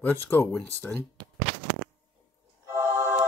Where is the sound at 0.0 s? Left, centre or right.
Left.